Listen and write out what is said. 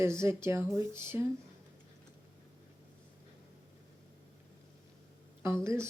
Затягується, але